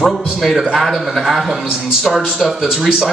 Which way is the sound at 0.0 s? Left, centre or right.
Centre.